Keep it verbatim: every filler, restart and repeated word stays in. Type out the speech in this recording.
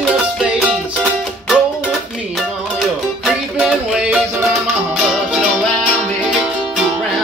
Of spades. Roll with me in all your creeping ways. And my mama, she don't allow me to fool around.